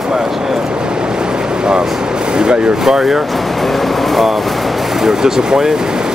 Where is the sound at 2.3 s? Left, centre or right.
Right.